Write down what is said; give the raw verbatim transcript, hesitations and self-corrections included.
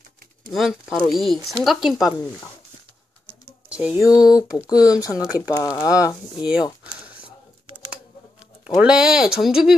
바로 이 삼각김밥입니다. 제육볶음 삼각김밥이에요. 원래 전주비